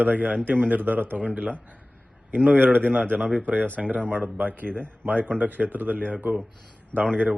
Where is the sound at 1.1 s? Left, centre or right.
Right.